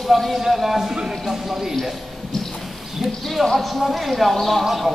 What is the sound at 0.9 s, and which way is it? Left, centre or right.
Speech, right.